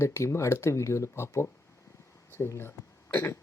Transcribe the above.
Team அடுத்த வீடியோவில் பார்ப்போம். சரிங்களா?